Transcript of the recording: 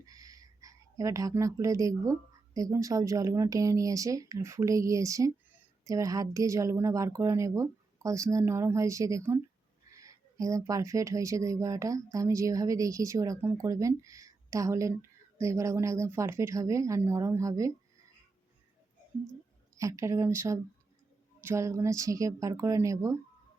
এবার ঢাকনা খুলে দেখব। দেখুন সব জলগুলো টেনে নিয়েছে আর ফুলে গিয়েছে। তো এবার হাত দিয়ে জলগুলো বার করে নেব। কত সুন্দর নরম হয়েছে দেখুন, একদম পারফেক্ট হয়েছে দই বড়াটা। তো আমি যেভাবে দেখিয়েছি ওরকম করবেন, তাহলে দই বড়াগুলো একদম পারফেক্ট হবে আর নরম হবে। একটা করে আমি সব জলগুলো ছেঁকে বার করে নেব।